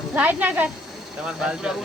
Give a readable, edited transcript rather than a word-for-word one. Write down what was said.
Light ના કર. તમારે બાલ.